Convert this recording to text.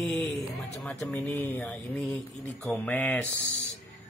Macam-macam ini ya, ini Gomez.